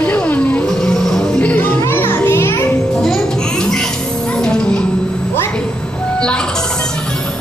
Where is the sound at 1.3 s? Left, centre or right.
Left.